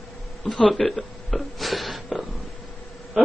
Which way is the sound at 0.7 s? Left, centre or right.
Centre.